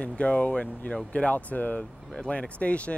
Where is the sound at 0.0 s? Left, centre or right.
Left.